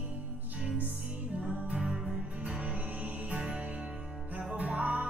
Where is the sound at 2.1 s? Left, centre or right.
Right.